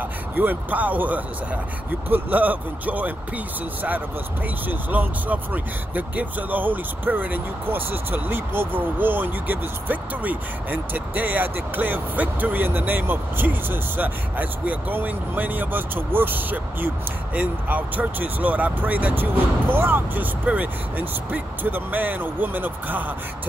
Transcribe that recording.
You empower us. You put love and joy and peace inside of us, patience, long suffering, the gifts of the Holy Spirit, and you cause us to leap over a wall and you give us victory. And today I declare victory in the name of Jesus as we are going, many of us, to worship you in our churches, Lord. I pray that you will pour out your spirit and speak to the man or woman of God.